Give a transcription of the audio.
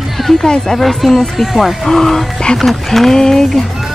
Have you guys ever seen this before? Peppa Pig.